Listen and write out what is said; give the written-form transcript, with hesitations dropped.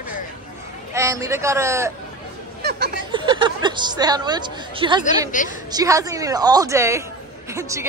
And Lita got a fish sandwich. She hasn't eaten it all day. And she